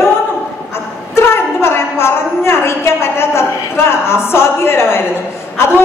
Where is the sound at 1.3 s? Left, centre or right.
Left.